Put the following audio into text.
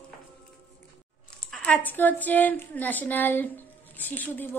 আজকে হচ্ছে ন্যাশনাল শিশু দিবস।